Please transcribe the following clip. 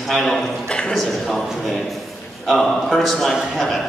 Titled, what is it called today? Oh, Hurts Like Heaven.